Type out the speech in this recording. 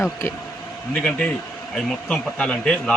ఎందుకంటే అవి మొత్తం పట్టాలంటే.